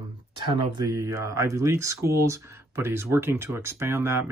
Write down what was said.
10 of the Ivy League schools, but he's working to expand that.